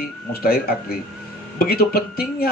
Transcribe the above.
Mustahil akli. Begitu pentingnya.